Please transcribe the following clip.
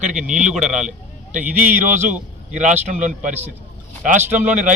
ఆఖరికి నీళ్లు కూడా రాలే. అంటే ఇది ఈరోజు ఈ రాష్ట్రంలోని పరిస్థితి. రాష్ట్రంలోని.